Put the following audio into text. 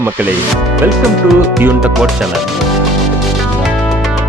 மக்களே, welcome to Yoon tech channel.